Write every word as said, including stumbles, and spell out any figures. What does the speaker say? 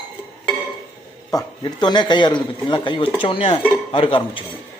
பா, எடுத்தோடனே கை அறுக்குது பார்த்தீங்களா? கை வச்ச உடனே அறுக்க ஆரம்பிச்சிருது.